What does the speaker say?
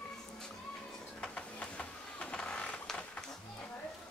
(no speech)